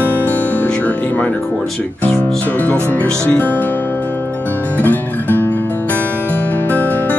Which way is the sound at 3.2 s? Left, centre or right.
Left.